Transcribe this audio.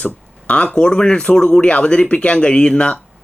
ആ കോൺഫിഡൻസോടുകൂടി അവതരിപ്പിക്കാൻ കഴിയുന്ന.